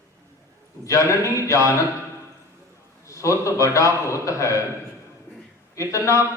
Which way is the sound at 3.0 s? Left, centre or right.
Left.